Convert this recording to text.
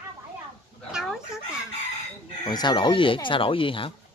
Còn sao đổ gì vậy? Sao đổ gì hả?